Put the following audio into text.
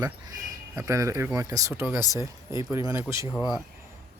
আপনার এরকম একটা ছোটো গাছে এই পরিমাণে কুশি হওয়া।